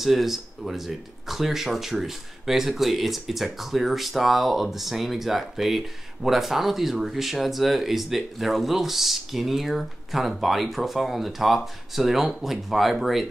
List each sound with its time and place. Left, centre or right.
0.0 s speech: centre